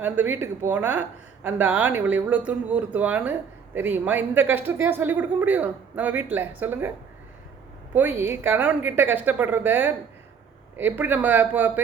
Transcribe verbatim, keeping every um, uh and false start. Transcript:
அந்த வீட்டுக்கு போனால் அந்த ஆண் இவளை இவ்வளோ துன்புறுத்துவான்னு தெரியுமா? இந்த கஷ்டத்தையா சொல்லிக் கொடுக்க முடியும் நம்ம வீட்டில்? சொல்லுங்கள். போய் கணவன்கிட்ட கஷ்டப்படுறத எப்படி நம்ம இப்போ.